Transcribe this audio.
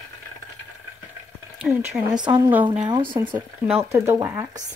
I'm going to turn this on low now since it melted the wax.